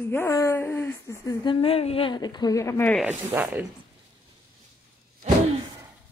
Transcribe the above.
Yes, this is the Marriott, the Courtyard Marriott, you guys.